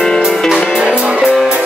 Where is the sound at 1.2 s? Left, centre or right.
Centre.